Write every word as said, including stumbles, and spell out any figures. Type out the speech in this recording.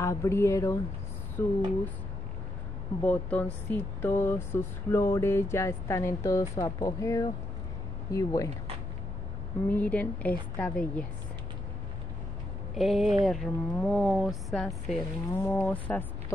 Abrieron sus botoncitos, sus flores, ya están en todo su apogeo. Y bueno, miren esta belleza. Hermosas, hermosas.